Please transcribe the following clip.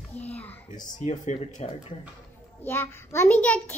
Yeah. Is he your favorite character? Yeah. Let me get.